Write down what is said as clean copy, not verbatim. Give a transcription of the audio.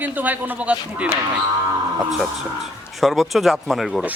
কিন্তু ভাই কোনো প্রকার ত্রুটি নাই ভাই। আচ্ছা আচ্ছা আচ্ছা, সর্বোচ্চ জাতমানের গরু।